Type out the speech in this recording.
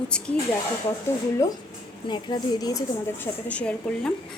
পুচকি দেখো কতগুলো ন্যাকড়া ধুয়ে দিয়েছে, তোমাদের সাথে তো শেয়ার করলাম।